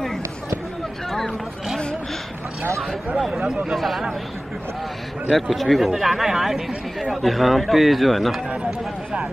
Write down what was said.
यार कुछ भी कहो, यहाँ पे जो है ना।